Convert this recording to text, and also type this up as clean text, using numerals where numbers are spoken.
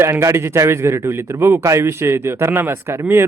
आणि गाडीची चावीच घरी ठेवली. तर बघू काय विषय आहे ते. तर नमस्कार, मी.